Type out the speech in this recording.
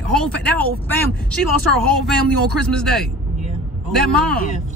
That whole family. She lost her whole family on Christmas Day. Yeah. That mom. Gift.